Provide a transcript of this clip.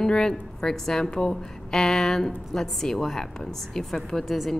For example, and let's see what happens if I put this in.